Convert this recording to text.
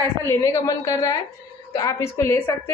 ऐसा लेने का मन कर रहा है तो आप इसको ले सकते।